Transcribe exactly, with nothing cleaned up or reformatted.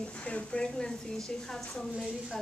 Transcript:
Her pregnancy, she had some medical.